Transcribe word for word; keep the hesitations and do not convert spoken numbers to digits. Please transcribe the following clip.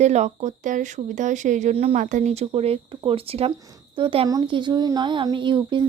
Lock করতে আর সুবিধা হয়, সেই জন্য মাথা নিচু করে একটু করছিলাম। তো তেমন কিছুই নয়, আমি ইউপিন।